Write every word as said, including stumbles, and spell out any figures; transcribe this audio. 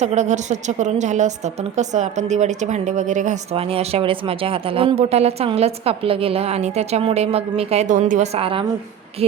सगळं घर स्वच्छ करून झालं असतं, पण कसं आपण दिवाळीचे भांडे वगैरे घासतो आणि अशा वेळेस माझ्या हाताला, दोन बोटाला चांगलंच कापलं गेलं आणि त्याच्यामुळे मग मी काय दोन दिवस आराम.